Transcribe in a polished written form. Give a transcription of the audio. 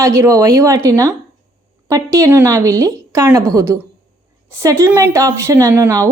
ಆಗಿರುವ ವಹಿವಾಟಿನ ಪಟ್ಟಿಯನ್ನು ನಾವಿಲ್ಲಿ ಕಾಣಬಹುದು. ಸೆಟಲ್ಮೆಂಟ್ ಆಪ್ಷನನ್ನು ನಾವು.